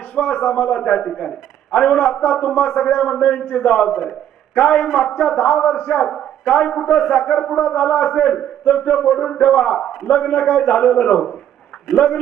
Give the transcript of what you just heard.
विश्वास आम्हाला त्या ठिकाणी. आणि म्हणून आता तुम्हा सगळ्या मंडळींची जबाबदारी काय, मागच्या 10 वर्षात काय कुठं साखरपुडा झाला असेल तर ते मोडून ठेवा. लग्न काय झालेलं नव्हतं. लग्न.